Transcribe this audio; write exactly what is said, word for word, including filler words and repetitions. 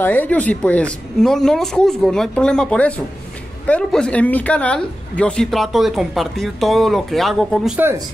Ellos y pues no, no los juzgo, no hay problema por eso. Pero pues en mi canal yo sí trato de compartir todo lo que hago con ustedes.